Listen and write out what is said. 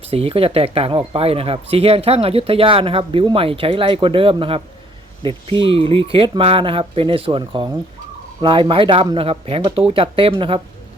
สีก็จะแตกต่างออกไปนะครับ สีเฮียนช่างอยุธยานะครับ บิวใหม่ใช้ไรกว่าเดิมนะครับ เด็ดพี่ request มานะครับ เป็นในส่วนของ ลายไม้ดำนะครับ แผงประตูจัดเต็มนะครับ